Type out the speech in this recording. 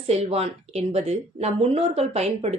செல்வான் என்பது நம் முன்னோர்கள் பயன்படுத்திய.